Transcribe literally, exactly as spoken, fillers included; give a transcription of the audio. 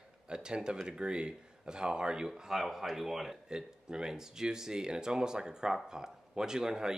A tenth of a degree of how hard you, how high you want it. It remains juicy, and it's almost like a crock pot. Once you learn how to